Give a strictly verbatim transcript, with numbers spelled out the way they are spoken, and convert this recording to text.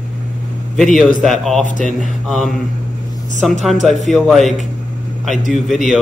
videos that often. Um, sometimes I feel like I do videos.